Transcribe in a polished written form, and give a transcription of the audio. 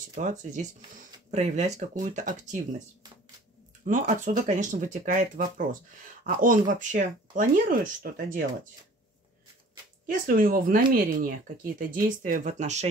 Ситуации здесь проявлять какую-то активность. Но отсюда, конечно, вытекает вопрос, а он вообще планирует что-то делать? Если у него в намерениях какие-то действия в отношении